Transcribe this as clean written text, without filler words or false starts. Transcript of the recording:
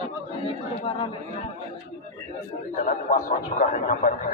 गलत पास हो चुका है यहाँ पर।